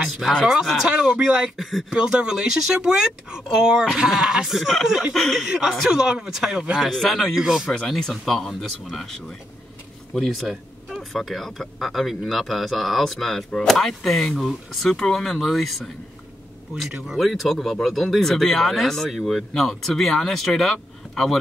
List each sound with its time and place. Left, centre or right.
0.8 s speech: centre
1.6 s speech: centre
2.0 s speech: centre
4.5 s speech: centre
5.1 s speech: centre
5.5 s speech: centre
6.9 s speech: centre
7.3 s speech: centre
8.1 s speech: centre
17.1 s speech: centre